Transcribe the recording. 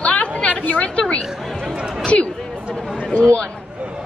Last and out of here in 3, 2, 1.